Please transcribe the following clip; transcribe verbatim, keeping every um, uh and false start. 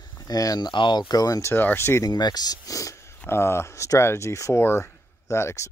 And I'll go into our seeding mix uh, strategy for that.